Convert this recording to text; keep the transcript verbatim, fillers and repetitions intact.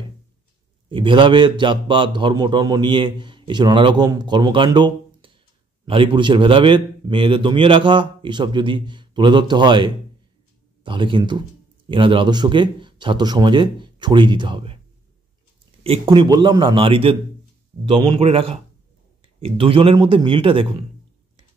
এই ভেদাভেদ, জাতপাত, ধর্ম টর্ম নিয়ে এসব নানারকম কর্মকাণ্ড, নারী পুরুষের ভেদাভেদ, মেয়েদের দমিয়ে রাখা, এসব যদি তুলে ধরতে হয় তাহলে কিন্তু এনাদের আদর্শকে ছাত্র সমাজে ছড়িয়ে দিতে হবে। এক্ষুনি বললাম না নারীদের দমন করে রাখা, এই দুজনের মধ্যে মিলটা দেখুন।